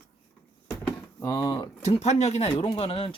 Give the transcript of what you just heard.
등판력이나 이런 거는.